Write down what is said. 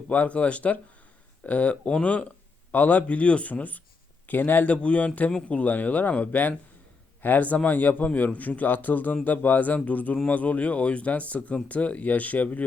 Arkadaşlar onu alabiliyorsunuz. Genelde bu yöntemi kullanıyorlar ama ben her zaman yapamıyorum. Çünkü atıldığında bazen durdurmaz oluyor. O yüzden sıkıntı yaşayabiliyor.